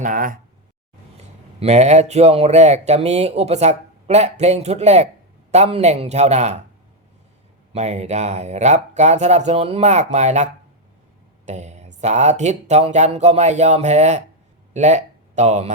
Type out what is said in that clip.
นา แม้ช่วงแรกจะมีอุปสรรคและเพลงชุดแรกตำแหน่งชาวนา ไม่ได้รับการสนับสนุนมากมายนัก แต่สาธิตทองจันทร์ก็ไม่ยอมแพ้ และต่อมา